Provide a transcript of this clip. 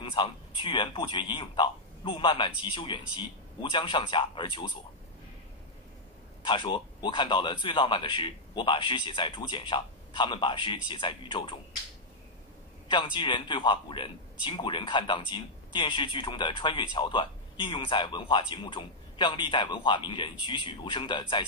苍，屈原不觉吟咏道：“路漫漫其修远兮，吾将上下而求索。”他说：“我看到了最浪漫的诗，我把诗写在竹简上，他们把诗写在宇宙中。让今人对话古人，请古人看当今电视剧中的穿越桥段，应用在文化节目中，让历代文化名人栩栩如生的在。”